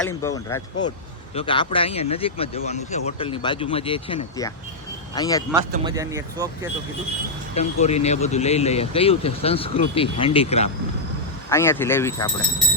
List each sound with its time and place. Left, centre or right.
0.0 s speech: centre
5.8 s speech: centre
7.5 s speech: centre